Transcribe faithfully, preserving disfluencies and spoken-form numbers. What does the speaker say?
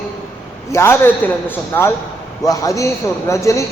யாரிடத்தில் என்று சொன்னால், வ ஹதீசுர் ரஜுலி.